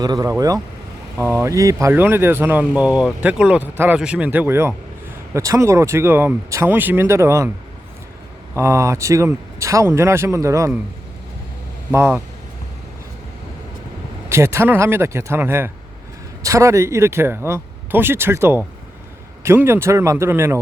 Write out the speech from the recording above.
그러더라고요. 이 반론에 대해서는 뭐 댓글로 달아주시면 되고요. 참고로 지금 창원 시민들은 지금 차 운전하신 분들은 막 개탄을 합니다. 개탄을 해. 차라리 이렇게 도시철도 경전철을 만들면.